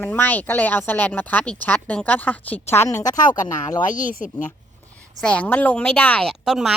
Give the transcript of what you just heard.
มันไหม้ก็เลยเอาสแลนมาทับอีกชั้นหนึ่งก็อีกชั้นหนึ่งก็เท่ากับหนา120ไง แสงมันลงไม่ได้อะต้นไม้